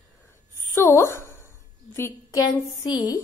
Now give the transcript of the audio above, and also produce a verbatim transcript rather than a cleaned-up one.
So we can see.